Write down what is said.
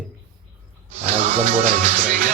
आज जम्बो राहील मित्रांनो.